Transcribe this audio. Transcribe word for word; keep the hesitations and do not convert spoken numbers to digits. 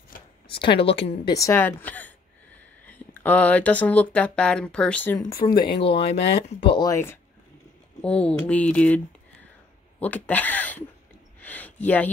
It's kind of looking a bit sad. Uh, it doesn't look that bad in person from the angle I'm at, but like, holy dude. Look at that. Yeah, he